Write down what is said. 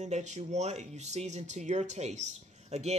That you want, you season to your taste. Again,